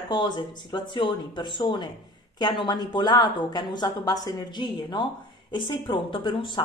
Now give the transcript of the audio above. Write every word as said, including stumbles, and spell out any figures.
Cose, situazioni, persone che hanno manipolato, che hanno usato basse energie, no? E sei pronto per un salto.